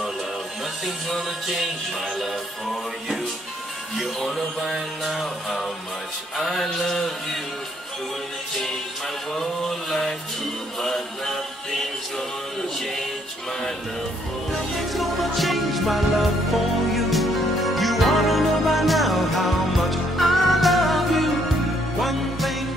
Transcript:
Love, nothing's gonna change my love for you. You ought to by now how much I love you. You gonna change my whole life through, but nothing's gonna change my love for you. Nothing's gonna change my love for you. You ought to know by now how much I love you. One thing.